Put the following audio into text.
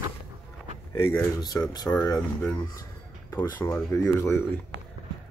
Hey guys, what's up? Sorry I haven't been posting a lot of videos lately.